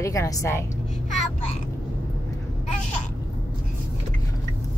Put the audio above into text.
What are you gonna say?